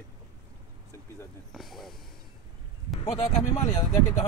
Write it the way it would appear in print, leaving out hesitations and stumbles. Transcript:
Você não pisa dentro com ela. Pronto, ela tá meio malinha, ela tem aquele.